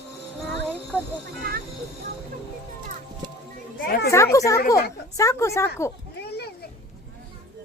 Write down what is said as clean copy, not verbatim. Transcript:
ಸಾಕು ಸಾಕು ಸಾಕು ಸಾಕು.